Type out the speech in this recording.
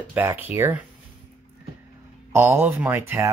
Back here, all of my